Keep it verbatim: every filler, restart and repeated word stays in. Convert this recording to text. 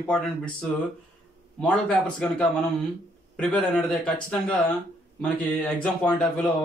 Important bits model papers కనుక మనం prepare అయినట్లయితే ఖచ్చితంగా మనకి exam point of వ్యూలో.